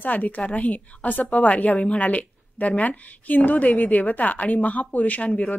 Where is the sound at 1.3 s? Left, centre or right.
Left.